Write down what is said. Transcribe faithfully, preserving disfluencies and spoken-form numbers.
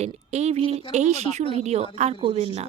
এই এই শিশুর ভিডিও আর করবেন না।